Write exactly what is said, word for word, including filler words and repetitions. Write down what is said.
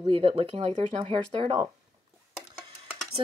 Leave it looking like there's no hairs there at all. So